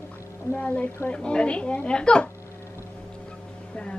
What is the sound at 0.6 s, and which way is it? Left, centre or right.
A woman's voice, left.